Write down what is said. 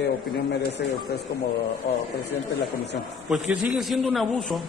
Opinión merece usted como presidente de la comisión? Pues que sigue siendo un abuso.